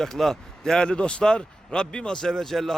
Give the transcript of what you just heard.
Değerli dostlar, Rabbim Azze ve Celle.